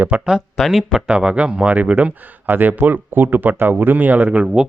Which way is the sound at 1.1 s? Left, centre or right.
Centre.